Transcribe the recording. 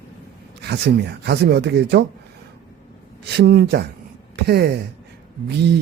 가슴이야. 가슴이 어떻게 됐죠? 심장, 폐, 위.